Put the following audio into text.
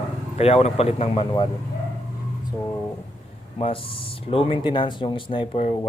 Kaya ako nagpalit ng manual. So, mas low maintenance yung Sniper.